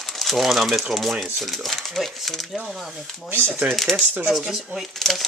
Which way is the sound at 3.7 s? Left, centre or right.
Centre.